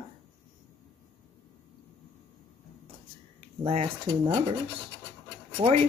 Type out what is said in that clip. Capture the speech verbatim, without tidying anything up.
Last two numbers, forty.